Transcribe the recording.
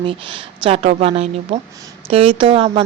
আমি চাটাও বানাই নেব। তো এই তো।